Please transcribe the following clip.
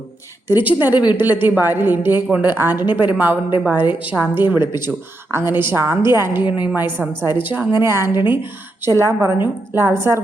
തിരിച്ചു നേരെ വീട്ടിലെത്തി ഭാര്യ ലിൻഡയെ കൊണ്ട് ആന്റണി പെരുമ്പാവൂരിന്റെ ഭാര്യ ശാന്തിയെ വിളിപ്പിച്ചു. അങ്ങനെ ശാന്തി ആന്റണിയുമായി സംസാരിച്ചു. അങ്ങനെ ആന്റണി ചെല്ലാൻ പറഞ്ഞു. ലാൽ സാർ.